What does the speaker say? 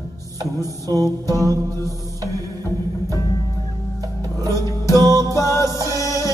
Sous son par-dessus le temps passé.